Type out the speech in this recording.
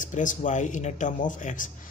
Express y in a term of x.